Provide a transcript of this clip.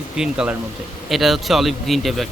Green কালারের মধ্যে, এটা হচ্ছে অলিভ গ্রিন টাইপের।